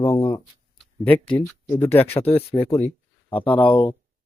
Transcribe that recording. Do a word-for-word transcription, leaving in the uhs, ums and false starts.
এবং ভেকটিন এই দুটো একসাথে স্প্রে করি। আপনারাও।